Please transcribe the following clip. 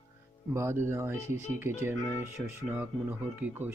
बाद अज़ां ICC के chairman Shashank Manohar की।